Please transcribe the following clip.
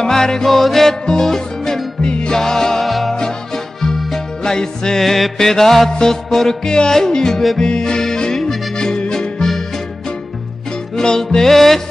Amargo de tus mentiras. La hice pedazos porque ahí bebí los.